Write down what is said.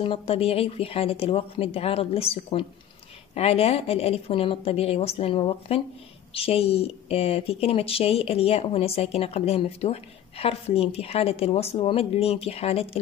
مد طبيعي، وفي حالة الوقف مد عارض للسكون. على الألف هنا مد طبيعي وصلا ووقفا. شيء في كلمة شيء الياء هنا ساكنة قبلها مفتوح، حرف لين في حالة الوصل ومد لين في حالة.